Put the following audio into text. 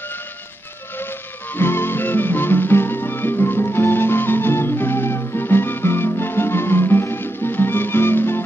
(no speech)